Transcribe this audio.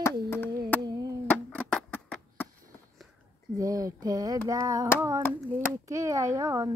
जेठे दा होन लिखे आयो।